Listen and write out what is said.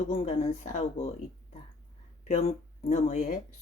누군가는 싸우고 있다. 벽 너머에.